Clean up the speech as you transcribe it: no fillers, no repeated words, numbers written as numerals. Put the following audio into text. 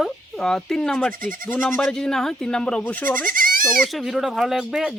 3 number trick. 2 নম্বরে যদি না হয় 3 নম্বর অবশ্যই হবে। তো অবশ্যই ভিডিওটা ভালো লাগবে।